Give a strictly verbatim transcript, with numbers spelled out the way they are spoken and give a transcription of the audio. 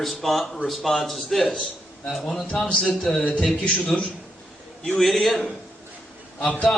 Response, response is this: E, Onun tam zıt e, tepki şudur. You idiot. Aptal.